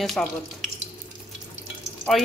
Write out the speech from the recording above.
साबुत। और।